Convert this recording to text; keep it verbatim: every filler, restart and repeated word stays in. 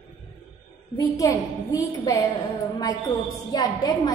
Weekend week microbes या dead.